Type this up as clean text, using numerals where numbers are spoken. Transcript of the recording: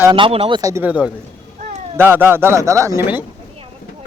নামো নামো, সাইড দিয়ে বেরোতে পারবে। দাঁড়া দাঁড়া দাঁড়া দাঁড়া, আমি নেমে নিই।